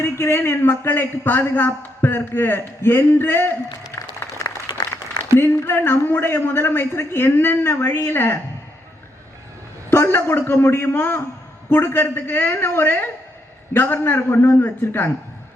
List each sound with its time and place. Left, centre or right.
0.0 s a man's voice: left
3.8 s applause: left
5.4 s a man's voice: left
9.9 s a man's voice: left